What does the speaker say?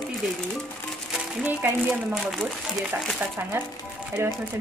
Baby. Ini kain dia memang bagus, dia tak ketat sangat. Ada macam-macam.